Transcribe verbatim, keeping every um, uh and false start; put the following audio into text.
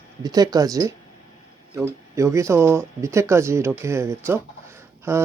밑에까지, 여, 여기서 밑에까지 이렇게 해야겠죠? 한